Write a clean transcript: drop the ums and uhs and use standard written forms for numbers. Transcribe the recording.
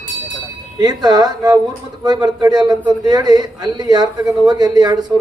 ಈತ ನಾ ಊರ್ ಮುಂದಕ್ಕೆ ಹೋಗಿ ಬರ್ತಡಿ ಅಲ್ಲ ಅಂತಂದು ಹೇಳಿ ಅಲ್ಲಿ ಯಾರ ತಗನ ಹೋಗಿ ಅಲ್ಲಿ 2000.